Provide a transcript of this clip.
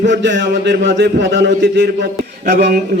পর্যায়ে আমাদের মাঝে প্রধান অতিথির এবং।